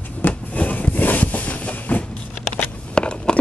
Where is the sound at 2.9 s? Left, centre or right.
Left.